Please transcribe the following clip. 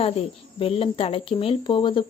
வெள்ளம் தலைக்கு மேல் போவது.